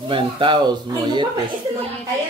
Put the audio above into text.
Mentados molletes.